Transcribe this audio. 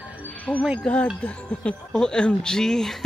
Oh my God. OMG.